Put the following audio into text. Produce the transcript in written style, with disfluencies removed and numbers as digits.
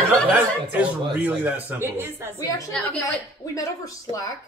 That is really that simple. It is that simple. We actually met over Slack.